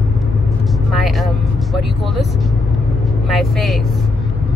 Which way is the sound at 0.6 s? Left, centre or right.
Centre.